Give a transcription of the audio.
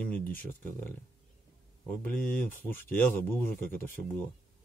Мне дичь рассказали. Ой, блин, слушайте, я забыл уже, как это все было.